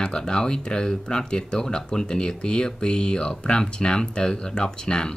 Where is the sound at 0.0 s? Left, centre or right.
Left.